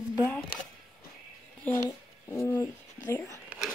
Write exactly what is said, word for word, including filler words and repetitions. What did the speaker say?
Back. Get it right there.